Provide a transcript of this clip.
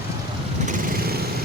(no speech)